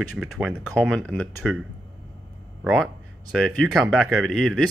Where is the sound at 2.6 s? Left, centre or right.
Centre.